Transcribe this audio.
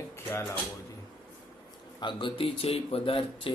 ખ્યાલ આવવો જોઈએ. આ ગતિ છે એ પદાર્થ છે.